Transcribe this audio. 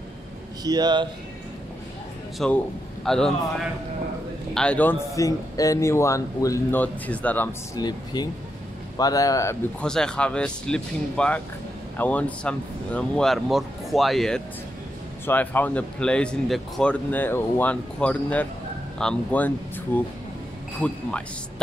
Here, so I don't think anyone will notice that I'm sleeping, but because I have a sleeping bag, I want somewhere more quiet. So I found a place in the corner, one corner. I'm going to put my stuff.